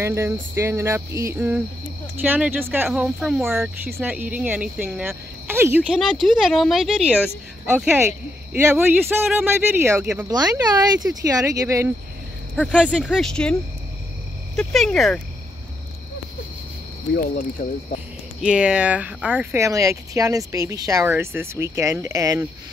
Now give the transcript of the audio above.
Brandon's standing up eating. Tiana just got home from work. She's not eating anything now. Hey, you cannot do that on my videos. Okay. Yeah, well, you saw it on my video. Give a blind eye to Tiana giving her cousin Christian the finger. We all love each other. Yeah, our family, like Tiana's baby shower is this weekend, and